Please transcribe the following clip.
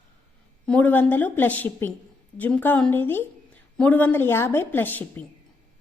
300 plus shipping. Jhumka ఉండేది 350 plus shipping.